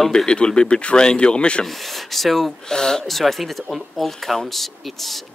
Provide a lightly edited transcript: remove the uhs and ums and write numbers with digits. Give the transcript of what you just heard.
It will be betraying your mission. So I think that on all counts, it's